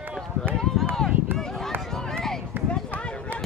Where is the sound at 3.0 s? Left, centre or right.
Left.